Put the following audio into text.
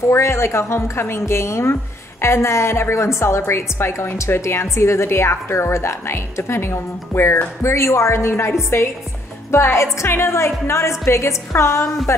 For it, like a homecoming game. And then everyone celebrates by going to a dance either the day after or that night, depending on where you are in the United States. But it's kind of like not as big as prom, but